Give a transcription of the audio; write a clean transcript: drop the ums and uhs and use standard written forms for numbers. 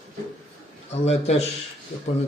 Але теж, я пам'ятаю,